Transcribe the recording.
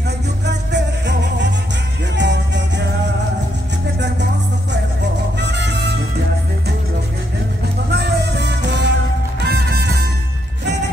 Yucateco y el modo de tu hermoso cuerpo, yo te aseguro que en el mundo no hay otro igual.